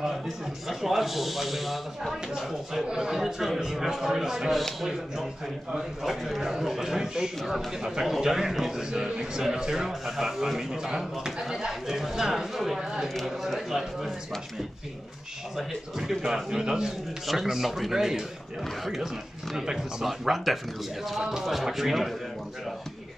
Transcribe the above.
That's what I thought. Like, when I that's what it's four. So in the term you have to Effect of Giant uses a mix of material, add back by me to hand. Splash me. Pretty good card. You know what it does? Checking I'm not being an idiot. Yeah, free, doesn't it? Affected I'm like, rat definitely doesn't get to affect.